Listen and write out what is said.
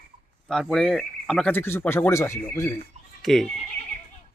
তারপরে আমার কাছে কিছু পয়সা করে ছিল, বুঝলেন? কে?